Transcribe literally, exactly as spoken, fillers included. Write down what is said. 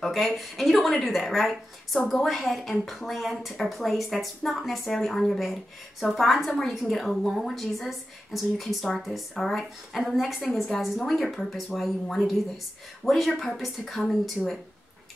Okay? And you don't wanna do that, right? So go ahead and plan a place that's not necessarily on your bed. So find somewhere you can get along with Jesus, and so you can start this, all right? And the next thing is, guys, is knowing your purpose, why you wanna do this. What is your purpose to coming to it?